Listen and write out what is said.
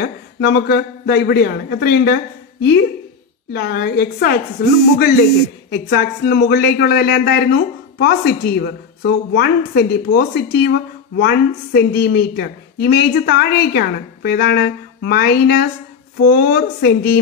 നമുക്ക് ദാ ഇവിടെയാണ്. എത്രയുണ്ട്? ഈ എക്സ് ആക്സിസിൽ നിന്ന് മുകളിലേക്ക്, എക്സ് ആക്സിസിൽ നിന്ന് മുകളിലേക്കുള്ളതെല്ലാം എന്തായിരുന്നു? Positive. So positive 1 centimetre. Image താഴേക്കാണ്. അപ്പൊ ഏതാണ്? -4 സെന്റിമീറ്റർ.